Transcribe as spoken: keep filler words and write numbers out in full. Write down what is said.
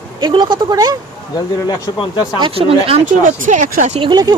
এগুলো কত করে? জলজিরা হলো একশো পঞ্চাশ। একশো পঞ্চাশ। আমচুর হচ্ছে একশো আশি। এগুলো কি?